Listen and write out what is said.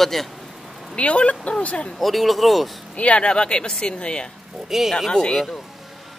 Buatnya? Diulek terusan. Oh, diulek terus. Iya, enggak pakai mesin saya. Oh, ini ibu ya? Itu.